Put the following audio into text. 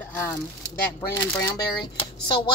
That brand Brownberry. So what